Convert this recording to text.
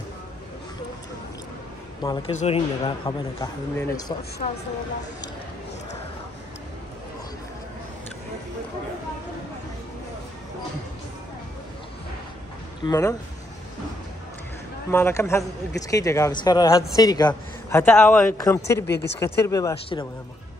ماڵەکە زۆری نەگا قەبە دەکا حەزم لێ نەتخوا. شازە وەڵا. منە ماڵەکەم هەر گچکەی دەگا، گچکە هەر سەیریکە هەتا ئاوا کەمتر بێ گچکەتر بێ باشترەوە ئەمە.